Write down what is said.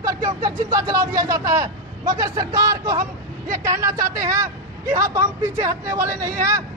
करके उनका जिंदा जला दिया जाता है। मगर सरकार को हम ये कहना चाहते हैं कि अब हम पीछे हटने वाले नहीं हैं।